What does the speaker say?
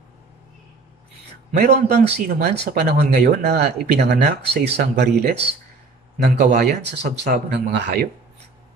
Mayroon bang sinuman sa panahon ngayon na ipinanganak sa isang bariles ng kawayan sa sabsaban ng mga hayop?